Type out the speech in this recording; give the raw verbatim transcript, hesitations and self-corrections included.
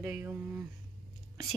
Yung